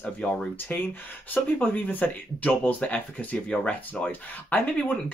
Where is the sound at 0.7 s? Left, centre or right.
Left.